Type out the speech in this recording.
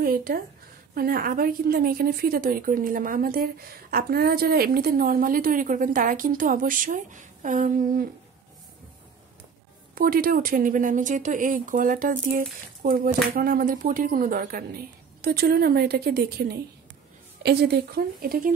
এটা মানে আবার কিন্তু আমি এখানে ফিতা তৈরি করে নিলাম। আপনারা যারা এমনিতে নর্মালি তৈরি করবেন তারা কিন্তু অবশ্যই পটিটা উঠিয়ে নেবেন। আমি যেহেতু এই গলাটা দিয়ে করবো, যার কারণে আমাদের পটির কোনো দরকার নেই। তো চলুন আমরা এটাকে দেখে নেই। এই যে দেখুন, এটা কিন্তু